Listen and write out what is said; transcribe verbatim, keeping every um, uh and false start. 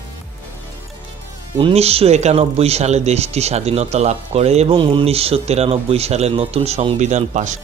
উনিশশো একানব্বই সালে দেশটি স্বাধীনতা লাভ করে এবং উনিশশো তিরানব্বই সালে নতুন সংবিধান পাশ।